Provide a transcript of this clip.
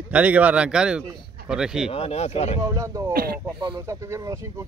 Dale que va a arrancar, corregí. No, Seguimos hablando, Juan Pablo, ya tuvieron los cinco.